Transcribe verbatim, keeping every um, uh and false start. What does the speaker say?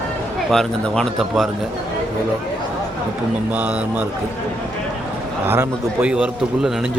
பாருங்கள், இந்த வானத்தை பாருங்கள், எவ்வளோ முப்பு மம்மாரமாக இருக்குது. ஹரமுக்கு போய் வரத்துக்குள்ளே நனைஞ்சு.